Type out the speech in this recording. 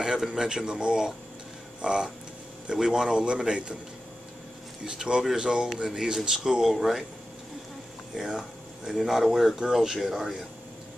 I haven't mentioned them all, that we want to eliminate them. He's 12 years old and he's in school, right? Yeah. And you're not aware of girls yet, are you?